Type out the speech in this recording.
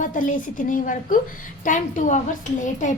తర్వాత లేచి తినే వరకు time 2 hours late.